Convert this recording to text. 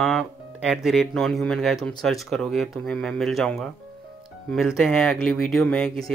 @nonhumanguy तुम search करोगे तुम्हें मैं मिल जाऊंगा। मिलते हैं अगली वीडियो में किसी।